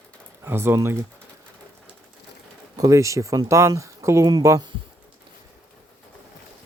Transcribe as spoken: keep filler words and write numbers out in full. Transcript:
Газонною. Коли ще фонтан, клумба.